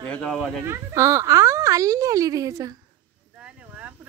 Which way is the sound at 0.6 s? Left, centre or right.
Right.